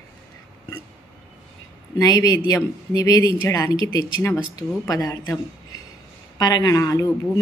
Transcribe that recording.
నైవేద్యం నివేదించడానికి తెచ్చిన వస్తువు, పదార్థం. పరగణాలు భూమి.